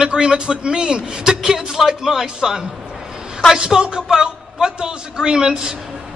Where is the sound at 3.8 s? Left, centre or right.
Right.